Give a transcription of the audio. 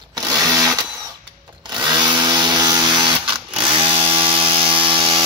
(no speech)